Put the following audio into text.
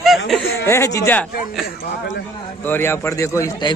है जीजा। और यहाँ पर देखो इस टाइप।